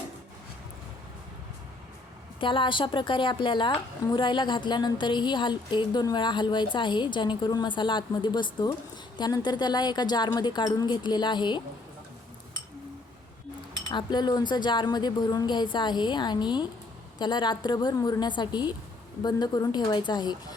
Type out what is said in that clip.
त्याला अशा प्रकारे आपल्याला मुरायला घातल्यानंतरही एक दोन वेळा हलवायचा आहे, जेणेकरून मसाला आतमध्ये बसतो. त्यानंतर त्याला एका जारमध्ये काढून घेतलेला आहे. आपलं लोणचं जारमध्ये भरून घ्यायचं आहे आणि त्याला रात्रभर मुरण्यासाठी बंद करून ठेवायचं आहे.